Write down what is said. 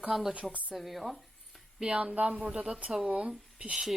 Furkan da çok seviyor. Bir yandan burada da tavuğum pişiyor.